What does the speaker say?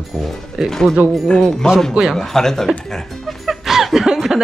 こう。え、こう、ショックやん。跳ねたみたいな。なんか。